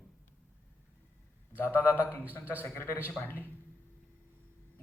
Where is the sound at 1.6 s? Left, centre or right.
Left.